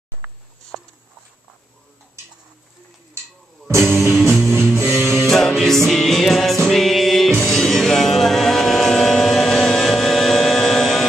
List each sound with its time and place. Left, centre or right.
3.6 s music: right
4.1 s music: centre
4.7 s music: right
5.3 s music: centre